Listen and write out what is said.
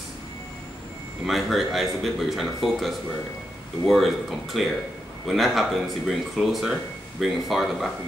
It might hurt your eyes a bit, but you're trying to focus where the words become clear. When that happens, you bring closer, bring it farther back.